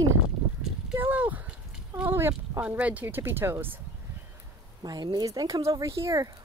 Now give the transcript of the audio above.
Yellow, all the way up on red to your tippy toes. My Amaze then comes over here.